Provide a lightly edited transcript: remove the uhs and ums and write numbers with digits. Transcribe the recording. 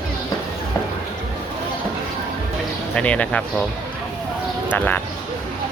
อันนี้นะครับผม ตลาด